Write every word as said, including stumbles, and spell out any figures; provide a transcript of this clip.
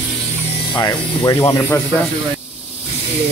All right, where do you want me to press it down? Press it right.